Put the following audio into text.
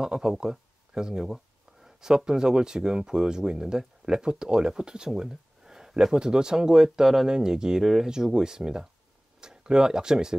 봐볼까요? 생성 결과. SWOT 분석을 지금 보여주고 있는데 레포트도 참고했네. 레포트도 참고했다라는 얘기를 해주고 있습니다. 그래야 약점이 있어요.